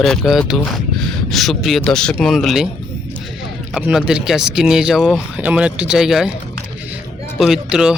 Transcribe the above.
বারাকাতু। সুপ্রিয় দর্শক মণ্ডলী, আপনাদেরকে আজকে নিয়ে যাব এমন একটি জায়গায়, পবিত্র।